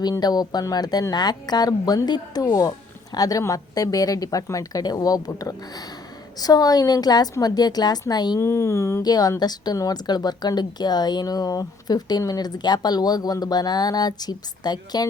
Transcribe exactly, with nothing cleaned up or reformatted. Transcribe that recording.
Window open ಮಾಡಿದೆ, ನಾಲ್ಕು car ಬಂದಿತ್ತು, ಆದರೆ ಮತ್ತೆ ಬೇರೆ ಡಿಪಾರ್ಟ್ಮೆಂಟ್ ಕಡೆ ಹೋಗ್ಬಿಟ್ರು. ಸೊ ಇನ್ನೇನು ಕ್ಲಾಸ್ ಮಧ್ಯೆ ಕ್ಲಾಸ್ನ ಹಿಂಗೆ ಒಂದಷ್ಟು ನೋಟ್ಸ್ಗಳು ಬರ್ಕೊಂಡು ಏನು ಫಿಫ್ಟೀನ್ ಮಿನಿಟ್ಸ್ ಗ್ಯಾಪಲ್ಲಿ ಹೋಗಿ ಒಂದು ಬನಾನಾ ಚಿಪ್ಸ್ ತಕ್ಕೊಂಡು.